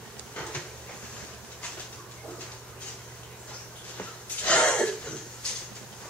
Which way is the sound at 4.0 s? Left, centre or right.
Left.